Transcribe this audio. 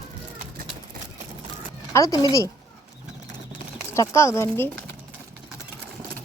அழுத்து மிதி. ஸ்டக் ஆகுது வண்டி.